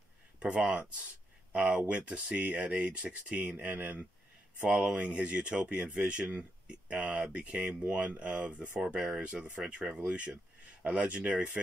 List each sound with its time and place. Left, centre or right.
0.4 s speech: centre
1.5 s speech: right